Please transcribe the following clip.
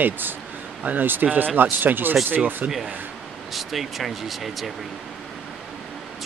Heads. I know Steve doesn't like to change his heads too often. Yeah, Steve changes his heads every